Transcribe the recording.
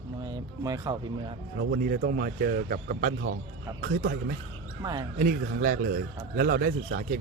มวยเข่าฝีมือครับ แล้ววันนี้เราต้องมาเจอกับกำปั้นทอง ครับ เคยต่อยกันไหม ไม่ อันนี้คือครั้งแรกเลย ครับ แล้วเราได้ศึกษาเกม